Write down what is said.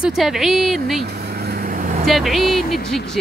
تابعيني تابعيني تجيك.